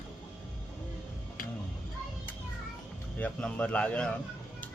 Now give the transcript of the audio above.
एक नंबर लागेल.